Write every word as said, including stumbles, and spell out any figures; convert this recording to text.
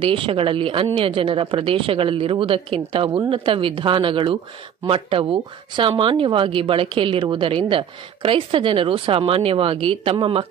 ದೇಶಗಳಲ್ಲಿ ಅನ್ಯ ಜನರ ಪ್ರದೇಶಗಳಲ್ಲಿರುವುದಕ್ಕಿಂತ ಉನ್ನತ ವಿಧಾನಗಳು ಮಟ್ಟವು ಸಾಮಾನ್ಯವಾಗಿ ಬಳಕೆಯಲ್ಲಿರುವುದರಿಂದ ಕ್ರೈಸ್ತ ಜನರು ಸಾಮಾನ್ಯವಾಗಿ ತಮ್ಮ.